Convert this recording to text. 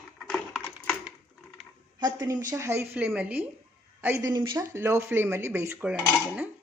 10 ನಿಮಿಷ ಹೈ ಫ್ಲೇಮಲ್ಲಿ, 5 ನಿಮಿಷ ಲೋ ಫ್ಲೇಮಲ್ಲಿ ಬೇಯಿಸ್ಕೊಳ್ಳೋಣ ಇದನ್ನು.